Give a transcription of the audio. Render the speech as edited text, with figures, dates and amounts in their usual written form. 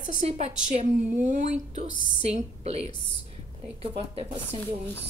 Essa simpatia é muito simples. Peraí que eu vou até acender um.